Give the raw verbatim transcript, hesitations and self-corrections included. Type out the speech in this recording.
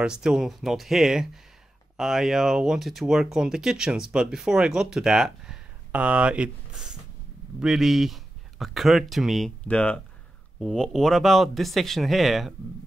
Are still not here, I uh, wanted to work on the kitchens, but before I got to that, uh, it really occurred to me the wh- what about this section here?